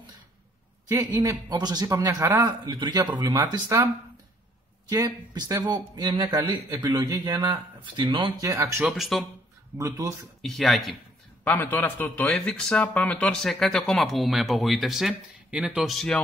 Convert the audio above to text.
Και είναι, όπως σας είπα, μια χαρά, λειτουργεί απροβλημάτιστα και πιστεύω είναι μια καλή επιλογή για ένα φτηνό και αξιόπιστο Bluetooth ηχειάκι. Πάμε τώρα, αυτό το έδειξα, πάμε τώρα σε κάτι ακόμα που με απογοήτευσε. Είναι το Xiaomi.